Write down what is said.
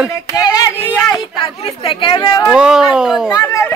Que día y tan triste que me voy. Oh.